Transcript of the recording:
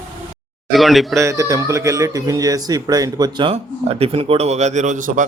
ఇదిగోండి, ఇప్పుడే అయితే టెంపుల్కి వెళ్ళి టిఫిన్ చేసి ఇప్పుడే ఇంటికి వచ్చాం. ఆ టిఫిన్ కూడా ఉగాది రోజు.